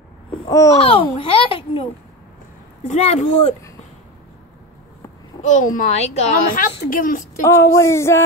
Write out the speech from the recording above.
Oh, heck no. It's not blood. Oh my gosh. I'm gonna have to give him stitches. Oh, what is that?